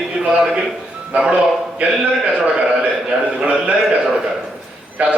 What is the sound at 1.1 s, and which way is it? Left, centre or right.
A man's voice, right.